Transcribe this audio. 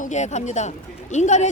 갑니다. 인간의.